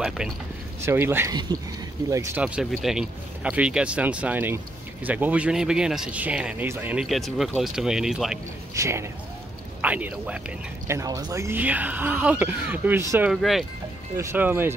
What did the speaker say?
Weapon. So he like stops everything. After he gets done signing, he's like, what was your name again? I said, Shannon. He's like, and he gets real close to me and he's like, Shannon, I need a weapon. And I was like, yeah, it was so great. It was so amazing.